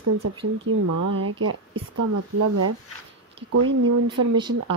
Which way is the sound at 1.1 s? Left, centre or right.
Right.